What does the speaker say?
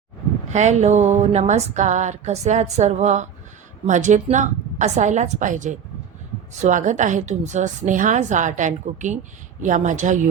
Hello, नमस्कार. कसे आहात सर्व? मजेत ना? असायलाच पाहिजे. स्वागत आहे तुमचं स्नेहाज art and cooking या माझ्या.